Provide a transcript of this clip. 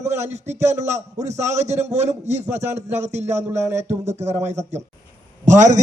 അനുഷ്ഠിക്കാനുള്ള ഒരു സാഹചര്യം പോലും ഈ ശ്മശാനത്തിനകത്തില്ല എന്നുള്ളതാണ് ഏറ്റവും ദുഃഖകരമായ സത്യം. ഭാരതീയ.